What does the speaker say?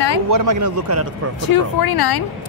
What am I going to look at the Pro? $249.